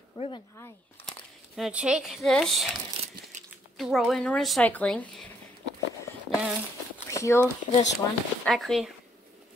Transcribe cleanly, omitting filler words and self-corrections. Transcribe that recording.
Ruben, hi. I'm gonna take this, throw in recycling, then peel this one. Actually,